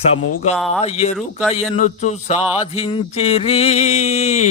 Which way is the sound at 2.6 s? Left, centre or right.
Centre.